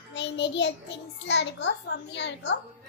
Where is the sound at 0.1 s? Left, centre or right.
Left.